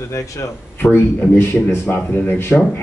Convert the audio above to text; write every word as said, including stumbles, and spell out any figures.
The next show. Free admission and slot to the next show.